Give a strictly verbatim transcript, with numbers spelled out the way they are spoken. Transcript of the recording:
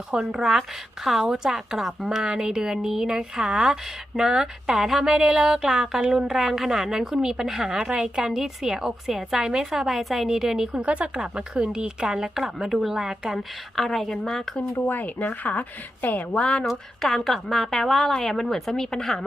คนรักเขาจะกลับมาในเดือนนี้นะคะนะแต่ถ้าไม่ได้เลิกลากันรุนแรงขนาดนั้นคุณมีปัญหาอะไรกันที่เสียอกเสียใจไม่สบายใจในเดือนนี้คุณก็จะกลับมาคืนดีกันและกลับมาดูแลกันอะไรกันมากขึ้นด้วยนะคะแต่ว่าเนาะการกลับมาแปลว่าอะไรอะมันเหมือนจะมีปัญหา